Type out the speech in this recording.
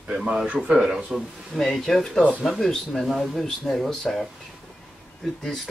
Med sjåfører så Vi kjøpte att med bussen, men når bussen er og sært uti.